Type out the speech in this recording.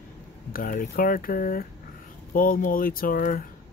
Gary Carter, Paul Molitor,